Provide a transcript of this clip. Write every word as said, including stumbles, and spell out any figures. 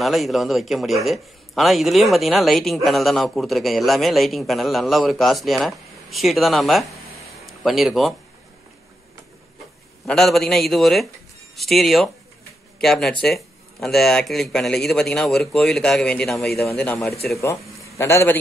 இதில் வந்து வைக்க முடியாது. ஆனால் இதுலேயும் பார்த்தீங்கன்னா லைட்டிங் பேனல் தான் நான் கொடுத்துருக்கேன். எல்லாமே லைட்டிங் பேனல், நல்லா ஒரு காஸ்ட்லியான ஷீட்டு தான் நாம் பண்ணியிருக்கோம். ரெண்டாவது பார்த்தீங்கன்னா இது ஒரு ஸ்டீரியோ கேபினட்ஸு, அந்த அக்ரிலிக் பேனல். இது பார்த்தீங்கன்னா ஒரு கோவிலுக்காக வேண்டி நம்ம இதை வந்து நம்ம அடிச்சிருக்கோம். ரெண்டாவது பார்த்தீங்கன்னா.